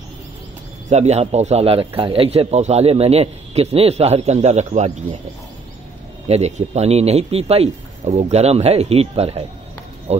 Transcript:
सब यहाँ पौशाला रखा है। ऐसे पौशाले मैंने कितने शहर के अंदर रखवा दिए हैं। ये देखिए पानी नहीं पी पाई और वो गर्म है, हीट पर है और।